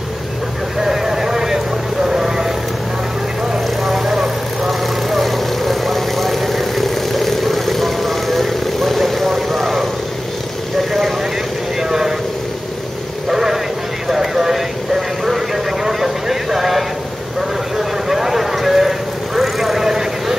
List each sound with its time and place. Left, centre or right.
0.7 s vehicle: centre
3.5 s vehicle: centre
10.9 s vehicle: centre
13.3 s a sound: centre
14.0 s vehicle: centre
17.4 s a sound: centre